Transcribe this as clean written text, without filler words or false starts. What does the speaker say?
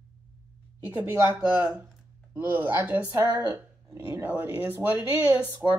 He could be like a, look, I just heard, you know, it is what it is.